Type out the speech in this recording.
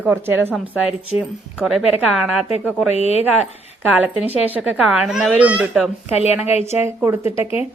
കുറച്ചു നേരം സംസാരിച്ച് കുറേ പേരെ കാണാത്തൊക്കെ കുറേ കാലത്തിന് ശേഷമൊക്കെ കാണുന്നവരുണ്ട് കേട്ടോ, കല്യാണം കഴിച്ച കൊടുത്തിട്ടൊക്കെ.